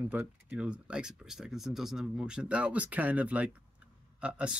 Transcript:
But, you know, like Bruce Dickinson doesn't have emotion. That was kind of like a